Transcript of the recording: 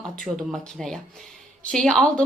Atıyordum makineye. Şeyi aldım.